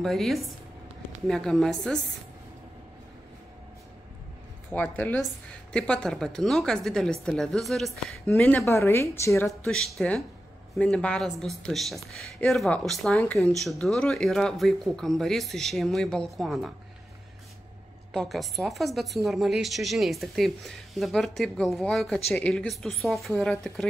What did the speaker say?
Kambarys, miegamasis, fotelis, taip pat arbatinukas, didelis televizorius, minibarai čia yra tušti, minibaras bus tuščias. Ir va, už slankiojančių durų yra vaikų kambarys su išėjimu į balkoną. Tokios sofos, bet su normaliais čiužiniais. Tik tai dabar taip galvoju, kad čia ilgis tų sofų yra tikrai.